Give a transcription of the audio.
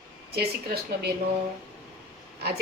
જય શ્રી કૃષ્ણ બહેનો. આજે